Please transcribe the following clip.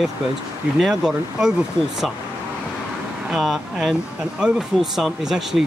Burns, you've now got an overfull sump. And an overfull sump is actually